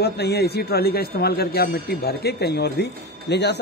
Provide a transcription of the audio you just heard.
नहीं है, इसी ट्रॉली का इस्तेमाल करके आप मिट्टी भर के कहीं और भी ले जा सकते।